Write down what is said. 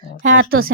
হ্যাঁ, তো।